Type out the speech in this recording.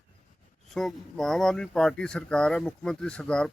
سو عام آدمی پارٹی سرکار ہے، مکھ منتری سردار۔